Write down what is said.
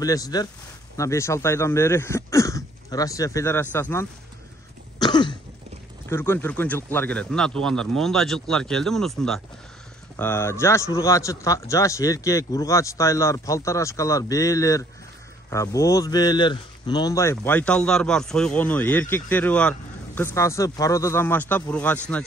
Билесиздер, мына 5-6 айдан бери Россия Федерациясынан түркүн түркүн жылкылар келет. Мына, туугандар, моундай жылкылар келди. Мунусунда жаш ургачы, жаш эркек ургач тайлар, полторашкалар, бээлер, бооз бээлер, мындай байталдар бар, сойгону эркектери бар. Кыскасы, породадан баштап ургачысына.